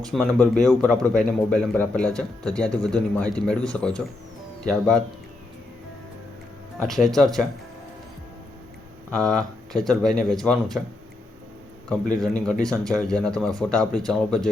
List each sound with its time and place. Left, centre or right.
0.0 s speech: centre
6.7 s speech: centre
9.0 s speech: centre
12.2 s speech: centre